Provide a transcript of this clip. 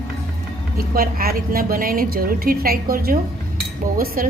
એકવાર આ રીતના બનાવીને જરૂરથી ટ્રાય કરજો, બહુ જ સરસ.